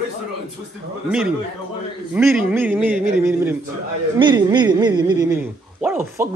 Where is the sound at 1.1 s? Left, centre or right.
Centre.